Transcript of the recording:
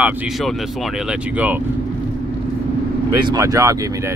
So you show them this form, they let you go. Basically, my job gave me that.